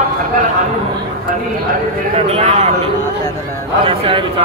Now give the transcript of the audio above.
पैदल आए हैं आप भी? कैसे आए?